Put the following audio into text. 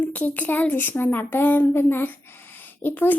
Graliśmy na bębnach i później.